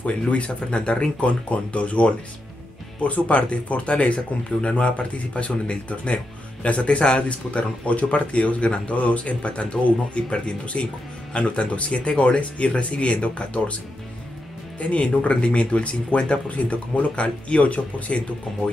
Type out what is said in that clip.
Fue Luisa Fernanda Rincón con 2 goles. Por su parte, Fortaleza cumplió una nueva participación en el torneo. Las atezadas disputaron 8 partidos, ganando 2, empatando 1 y perdiendo 5, anotando 7 goles y recibiendo 14, teniendo un rendimiento del 50% como local y 8% como